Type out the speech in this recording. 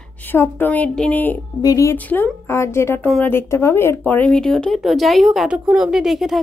সপ্তমীর দিনে বেরিয়েছিলাম, আর যেটা তোমরা দেখতে পাবে এর পরের ভিডিওতে। তো যাই হোক, এতক্ষণ অবধি দেখে থাক।